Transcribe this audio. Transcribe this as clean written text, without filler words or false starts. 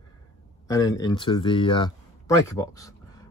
and then into the breaker box.